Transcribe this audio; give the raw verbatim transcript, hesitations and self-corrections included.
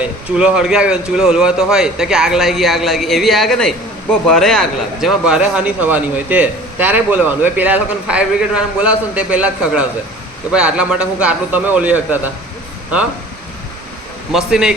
ચૂલો હળગાવ્યો અને ચૂલો ઓલવાતો હોય તો કે આગ લાગી, આગ લાગી. એવી આગ નહીં, બહુ ભારે આગ લાગે, જેમાં ભારે હાનિ થવાની હોય તે ત્યારે બોલવાનું. એ પેલા લોકોને ફાયર બ્રિગેડ વાળાને બોલાવશો ને તે પહેલાં જ ખખડાવશે કે ભાઈ, આટલા માટે હું કે આટલું તમે ઓલવી શકતા હતા. હા, મસ્તી નહીં.